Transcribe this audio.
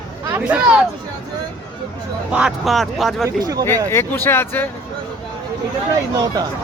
5 5 5 বাতি। 21-এ আছে। এটা প্রায় 9টা।